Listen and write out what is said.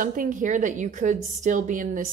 Something here that you could still be in this